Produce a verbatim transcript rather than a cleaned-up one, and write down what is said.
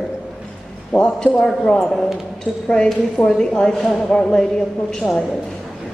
Walked to our grotto to pray before the icon of Our Lady of Pochayiv.